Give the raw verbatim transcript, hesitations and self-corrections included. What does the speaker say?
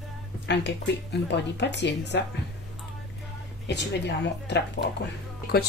Anche qui un po' di pazienza e ci vediamo tra poco. Eccoci.